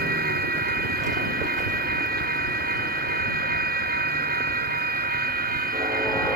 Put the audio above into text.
(no speech)